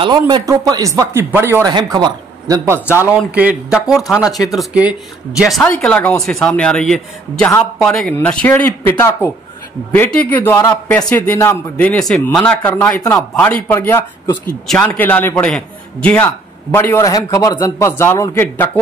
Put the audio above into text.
Jalaun metro पर इस वक्त की बड़ी और अहम खबर जनपद जालौन के डकोर थाना क्षेत्र के जैसारी कला गांव से सामने आ रही है, जहां पर एक नशेड़ी पिता को बेटे के द्वारा पैसे देने से मना करना इतना भारी पड़ गया कि उसकी जान के लाले पड़े हैं। जी हां, बड़ी और अहम खबर जनपद जालौन के डकोर।